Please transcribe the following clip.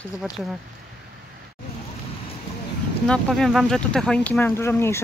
Zobaczymy. No powiem wam, że tu te choinki mają dużo mniejsze.